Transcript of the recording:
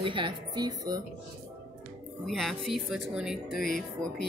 We have FIFA. We have FIFA 23 for